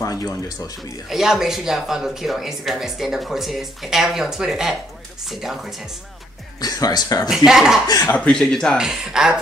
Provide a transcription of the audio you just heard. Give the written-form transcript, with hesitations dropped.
Find you on your social media. And y'all make sure y'all follow the kid on Instagram @standupcortez and add me on Twitter @sitdowncortez. All right, sir. I appreciate your time. I